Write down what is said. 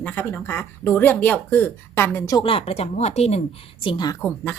นะคะ พี่น้องคะดูเรื่องเดียวคือการเงินโชคลาภประจำงวดที่ 1 สิงหาคมนะคะ